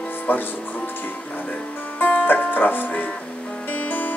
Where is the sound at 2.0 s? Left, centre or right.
Left.